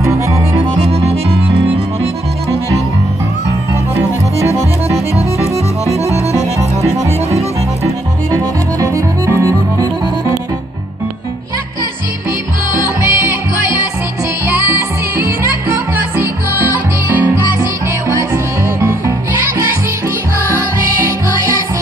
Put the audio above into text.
Я кажи ми, моме, коя си, чия си, на колко си годин, кажи не лъжи. Я кажи ми, моме, коя си.